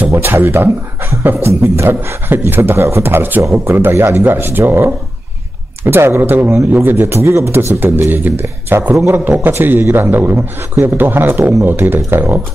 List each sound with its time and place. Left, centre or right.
0.3 s a man's voice: right
1.6 s a man's voice: right
2.2 s a man's voice: right
7.5 s a man's voice: right
8.9 s a man's voice: right
9.2 s a man's voice: right